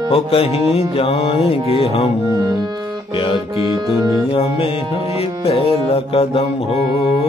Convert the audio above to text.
हो कहीं जाएंगे हम, प्यार की दुनिया में है ये पहला कदम हो।